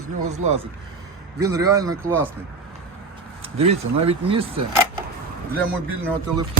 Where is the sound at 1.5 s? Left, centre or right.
Centre.